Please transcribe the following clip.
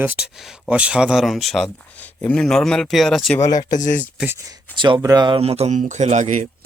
Just অসাধারণ স্বাদ। এমনি নর্মাল পেয়ারা চেবালে একটা যে চবড়ার মতো মুখে লাগে।